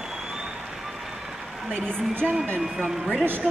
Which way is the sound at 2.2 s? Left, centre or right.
Centre.